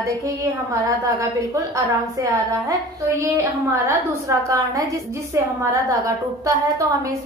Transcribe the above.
देखिए ये हमारा धागा बिल्कुल आराम से आ रहा है। तो ये हमारा दूसरा कारण है जिससे हमारा धागा टूटता है। तो हमें इस